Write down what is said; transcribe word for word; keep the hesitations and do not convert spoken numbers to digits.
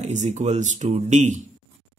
Is equals to D.